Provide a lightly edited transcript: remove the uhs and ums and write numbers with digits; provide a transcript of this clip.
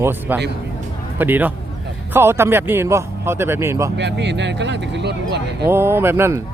โอ้สบาย พอดีเนาะเขาเอาตำแบบนี้เห็นบ่เอาแต่แบบนี้เห็นบ่ แบบนี้นะกำลังจะขึ้นรถอ้วน โอ้แบบนั้น